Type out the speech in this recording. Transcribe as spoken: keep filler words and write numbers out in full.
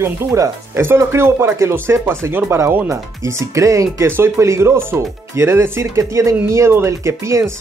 Honduras. Esto lo escribo para que lo sepa, señor Barahona. Y si creen que soy peligroso, quiere decir que tienen miedo del que piensa.